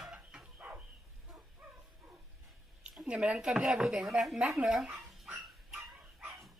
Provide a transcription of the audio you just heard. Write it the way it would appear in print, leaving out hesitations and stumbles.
Nhà mình ăn cơm rất là vui vẻ các bạn, mát nữa.